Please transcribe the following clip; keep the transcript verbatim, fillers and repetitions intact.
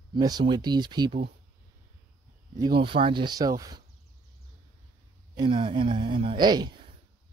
Messing with these people, you're gonna find yourself in a, in a, in a, hey.